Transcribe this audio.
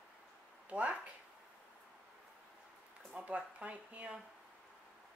Black. Got my black paint here.